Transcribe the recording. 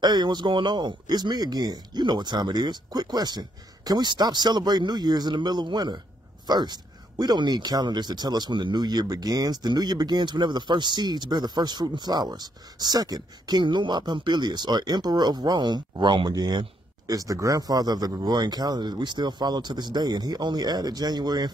Hey, what's going on? It's me again. You know what time it is. Quick question. Can we stop celebrating New Year's in the middle of winter? First, we don't need calendars to tell us when the new year begins. The new year begins whenever the first seeds bear the first fruit and flowers. Second, King Numa Pompilius, or Emperor of Rome, Rome again, is the grandfather of the Gregorian calendar that we still follow to this day, and he only added January and